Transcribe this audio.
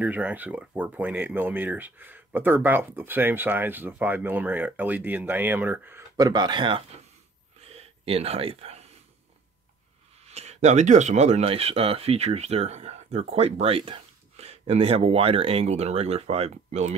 Are actually, what, 4.8 millimeters, but they're about the same size as a 5 millimeter LED in diameter, but about half in height. Now, they do have some other nice features. They're quite bright, and they have a wider angle than a regular 5 mm.